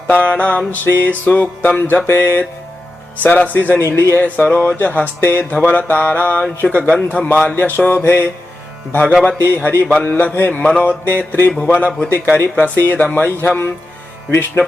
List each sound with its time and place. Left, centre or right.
0.1 s music: left
2.0 s speech: left
3.2 s music: left
3.8 s speech: left
4.2 s speech: left
6.6 s music: left
7.6 s speech: left
8.0 s speech: left
8.9 s music: left
10.5 s music: centre
11.0 s speech: left